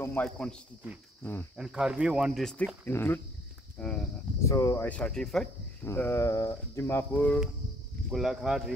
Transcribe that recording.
My constituency and Karbi one district include, so I certified Dimapur, Golaghat.